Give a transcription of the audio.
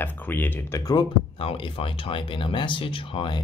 I've created the group. Now if I type in a message, hi